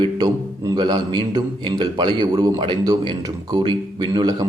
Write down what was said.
விட்டோம், உங்களால் மீண்டும் எங்கள் பழைய உருவம் அடைந்தோம் என்றும் கூறி விண்ணுலகம்.